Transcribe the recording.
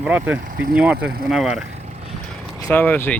Брати, піднімати наверх. Все лежить.